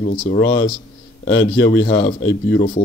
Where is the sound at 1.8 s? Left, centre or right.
Left.